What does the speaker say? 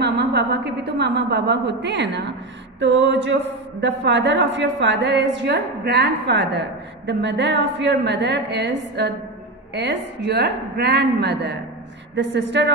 मामा बाबा के भी तो मामा बाबा होते हैं ना। तो जो the father of your father is your grandfather, the mother of your mother is your grandmother, the sister.